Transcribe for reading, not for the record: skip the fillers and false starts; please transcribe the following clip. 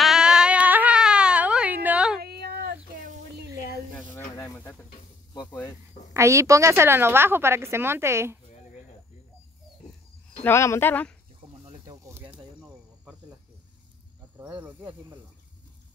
Ay, ajá, uy, no. Ay, qué bully le hace. Vos podés. Ahí póngaselo en lo bajo para que se monte. Lo van a montar, ¿va? Yo como no le tengo confianza, yo no, aparte las que a través de los días sí me lo.